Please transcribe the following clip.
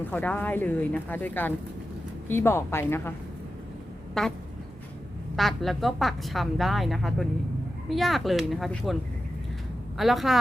เขาได้เลยนะคะ โดยการ ที่บอกไปนะคะ ตัดแล้วก็ปักชำได้นะคะ ตัวนี้ไม่ยากเลยนะคะ ทุกคน เอาละค่ะ